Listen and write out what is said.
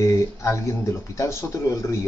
Alguien del Hospital Sótero del Río.